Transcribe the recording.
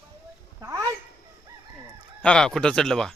हा का कुठं चढलं बा.